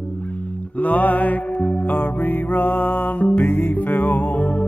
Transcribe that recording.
Like a rerun B-film.